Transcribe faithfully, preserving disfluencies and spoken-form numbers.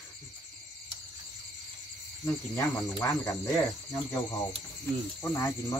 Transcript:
นั่งกินย่างมันหวานกันเด้ย่ำเจียวเขา อืม คนหากินบ่